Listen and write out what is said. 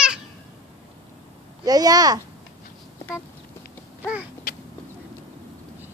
ยายา